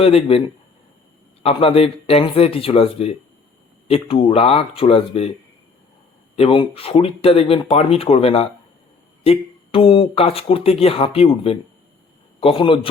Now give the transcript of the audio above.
দেখবেন আপনাদের অ্যাংজাইটি চলে আসবে, একটু রাগ চলে আসবে এবং শরীরটা দেখবেন পারমিট করবে না, একটু কাজ করতে গিয়ে হাঁপিয়ে উঠবেন, কখনো।